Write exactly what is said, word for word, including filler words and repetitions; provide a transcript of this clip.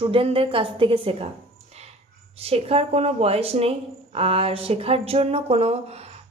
স্টুডেন্টদের কাছ থেকে শেখা। শেখার কোনো বয়স নেই, আর শেখার জন্য কোনো।